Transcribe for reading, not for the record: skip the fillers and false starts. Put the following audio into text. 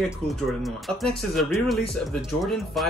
A cool Jordan 1. Up next is a re-release of the Jordan 5